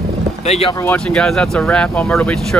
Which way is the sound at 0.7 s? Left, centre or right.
Centre.